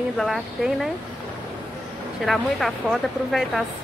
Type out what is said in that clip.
Linda lá que tem, né? Tirar muita foto, aproveitar.